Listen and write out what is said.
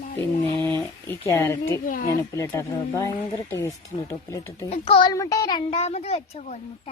പിന്നെ ഈ ക്യാരറ്റ് ഞാൻ ഉപ്പിലിട്ടാ ഭയങ്കര ടേസ്റ്റ് ഉണ്ട് കേട്ടോ ഉപ്പിലിട്ടിട്ട്. കോൽമുട്ട രണ്ടാമത് വെച്ച കോൽമുട്ട.